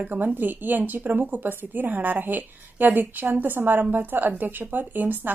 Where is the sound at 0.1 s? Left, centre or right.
Right.